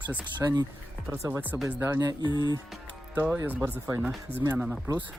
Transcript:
Przestrzeni, pracować sobie zdalnie i to jest bardzo fajna zmiana na plus.